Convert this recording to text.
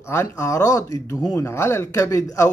عن أعراض الدهون على الكبد أو.